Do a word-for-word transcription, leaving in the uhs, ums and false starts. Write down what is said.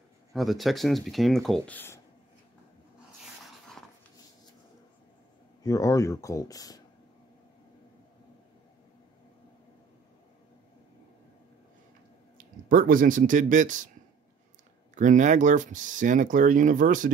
How the Texans became the Colts. Here are your Colts. Bert was in some tidbits. Grin Nagler from Santa Clara University.